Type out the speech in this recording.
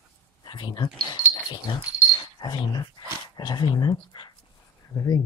Raveena, Raveena, Raveena, Raveena, Raveena.